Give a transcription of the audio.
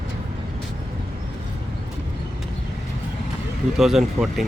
2014.